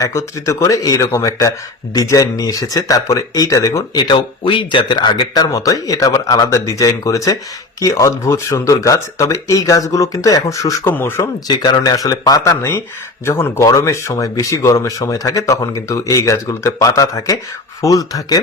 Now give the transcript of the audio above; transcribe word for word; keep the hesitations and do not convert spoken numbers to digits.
একত্রিত করে এইরকম একটা ডিজাইন নিয়ে এসেছে। তারপরে এইটা দেখুন, এটাও ওই জাতের আগেরটার মতোই, এটা আবার আলাদা ডিজাইন করেছে। কি অদ্ভুত সুন্দর গাছ। তবে এই গাছগুলো কিন্তু এখন শুষ্ক মৌসুম, যে কারণে আসলে পাতা নেই। যখন গরমের সময়, বেশি গরমের সময় থাকে, তখন কিন্তু এই গাছগুলোতে পাতা থাকে, ফুল থাকে।